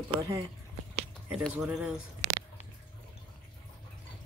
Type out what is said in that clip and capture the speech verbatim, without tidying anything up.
But hey, it is what it is.